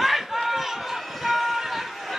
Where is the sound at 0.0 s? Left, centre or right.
Centre.